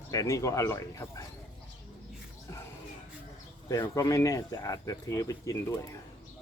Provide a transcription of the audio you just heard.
แต่นี่ก็อร่อยครับ แต่ก็ไม่แน่จะอาจจะถือไปกินด้วย